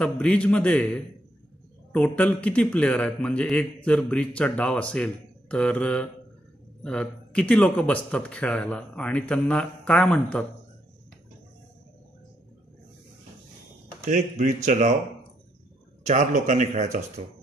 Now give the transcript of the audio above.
आता ब्रिजमध्ये टोटल किती प्लेयर आहेत? म्हणजे एक जर ब्रिजचा डाव असेल तर किती लोक बसतात खेळायला आणि त्यांना काय म्हणतात? एक ब्रिजचा डाव चार लोकांनी खेळायचा असतो.